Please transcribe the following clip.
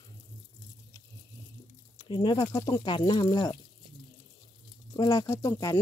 เห็นไหมว่าเขาต้องการน้ำแล้ว เวลาเขาต้องการ